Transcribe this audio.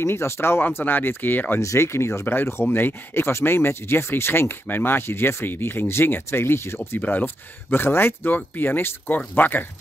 Niet als trouwambtenaar dit keer en zeker niet als bruidegom. Nee, ik was mee met Jeffrey Schenk, mijn maatje Jeffrey. Die ging zingen, twee liedjes op die bruiloft. Begeleid door pianist Cor Bakker.